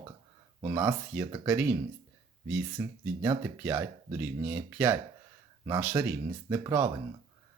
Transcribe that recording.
У нас є така рівність. 8 відняти 5 дорівнює 5. Наша рівність неправильна.